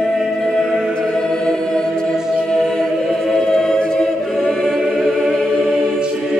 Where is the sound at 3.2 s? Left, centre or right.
Centre.